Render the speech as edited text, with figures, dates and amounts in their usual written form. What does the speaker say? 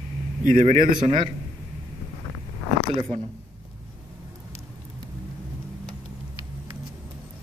Y debería de sonar el teléfono.